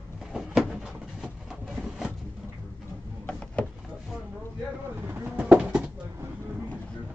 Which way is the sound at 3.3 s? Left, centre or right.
Centre.